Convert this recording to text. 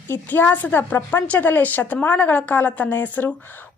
ಇತಿಹಾಸದ ಪ್ರಪಂಚದಲ್ಲೇ ಶತಮಾನಗಳ ಕಾಲ ತನ್ನ ಹೆಸರು.